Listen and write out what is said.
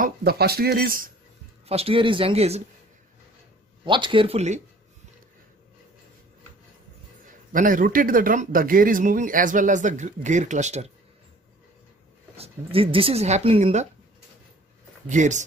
Now the first gear is engaged. Watch carefully. When I rotate the drum, the gear is moving as well as the gear cluster. This is happening in the gears.